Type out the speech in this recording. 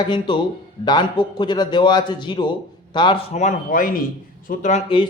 কিন্তু ডান পক্ষ যেটা দেওয়া আছে 0, তার সমান হয়নি। সুতরাং এই